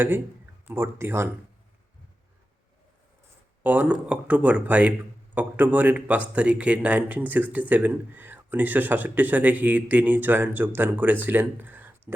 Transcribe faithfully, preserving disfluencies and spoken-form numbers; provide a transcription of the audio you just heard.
ভর্তি হন। On October five, অক্টোবরের পাঁচ তারিখে, nineteen sixty seven, উনিশশো সাতষট্টি সালে, হি, তিনি, জয়েন্ড, যোগদান করেছিলেন।